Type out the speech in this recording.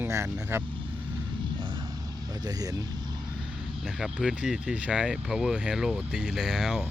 งานนะครับ เราจะเห็น นะครับพื้นที่ที่ใช้ power harrow ตีแล้ว